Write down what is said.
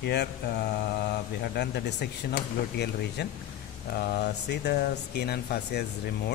Here we have done the dissection of gluteal region. See, the skin and fascia is removed.